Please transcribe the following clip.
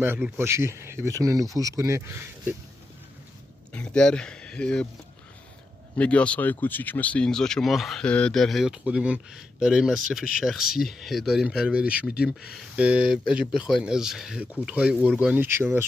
محلول پاشی بتونه نفوذ کنه. در مقیاس های کوچیک مثل اینجا که ما در حیاط خودمون برای مصرف شخصی داریم پرورش می‌دیم، اگه بخواین از کودهای ارگانیک یا.